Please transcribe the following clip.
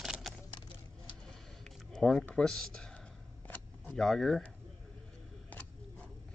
Hornquist, Yager.